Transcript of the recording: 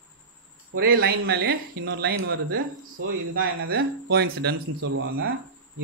ஒரே லைன் மேலே இன்னொரு லைன் வருது. ஸோ இதுதான் என்னது? கோஇன்சிடென்ஸ்னு சொல்லுவாங்க.